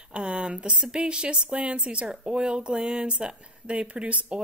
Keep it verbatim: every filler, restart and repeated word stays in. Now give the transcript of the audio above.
Um, the sebaceous glands, these are oil glands that they produce oil.